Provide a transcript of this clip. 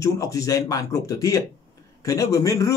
ជូនអុកស៊ីហ្សែនបានគ្រប់ទៅទៀត។ ឃើញទេ? វាមានរឿង